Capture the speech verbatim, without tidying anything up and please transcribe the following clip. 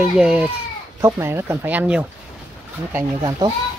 Dê thúc này nó cần phải ăn nhiều, nó càng nhiều càng tốt.